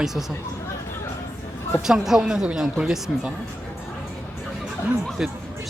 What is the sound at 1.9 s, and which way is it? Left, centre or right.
Speech, centre.